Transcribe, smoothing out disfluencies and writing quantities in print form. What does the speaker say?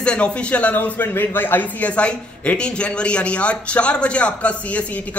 An official announcement made by ICSI 18 जनवरी यानी आज 4 बजे आपका CSEET का।